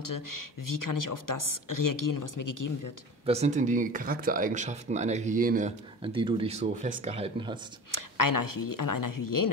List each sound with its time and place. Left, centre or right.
0.0 s speech: left
3.3 s speech: centre
7.9 s speech: left